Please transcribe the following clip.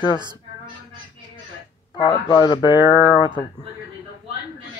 Just Pot by the bear with the.